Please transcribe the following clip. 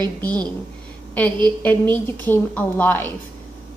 Being, and it made you came alive.